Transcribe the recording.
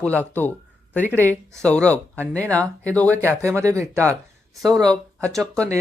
लागतो. तर इकडे सौरभ आणि नैना हे दोघे कॅफेमध्ये भेटतात. सौरभ हा चक्क.